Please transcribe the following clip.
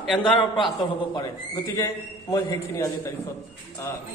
এন্ধাৰৰ পৰা আঁতৰ হ'ব পাৰে। গতিকে মই সেইখিনি আজিৰ তাৰিখত।